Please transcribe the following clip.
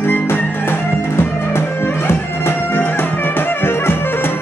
(no speech)